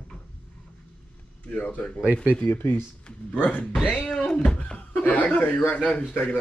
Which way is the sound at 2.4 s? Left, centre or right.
Left.